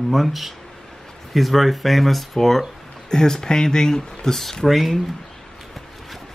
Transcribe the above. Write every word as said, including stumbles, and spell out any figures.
Munch. He's very famous for his painting, The Scream.